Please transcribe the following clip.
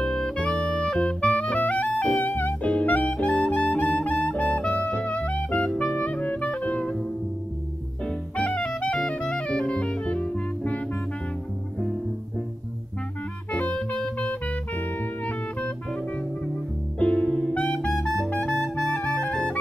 (no speech)